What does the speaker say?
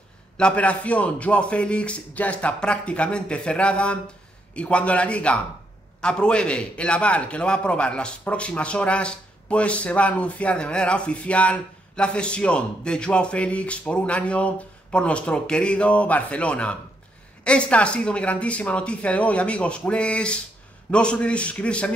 La operación Joao Félix ya está prácticamente cerrada y cuando la Liga apruebe el aval, que lo va a aprobar las próximas horas, pues se va a anunciar de manera oficial la cesión de Joao Félix por un año por nuestro querido Barcelona. Esta ha sido mi grandísima noticia de hoy, amigos culés. No os olvidéis suscribirse a mi